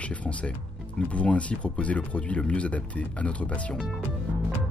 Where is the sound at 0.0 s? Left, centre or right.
Left.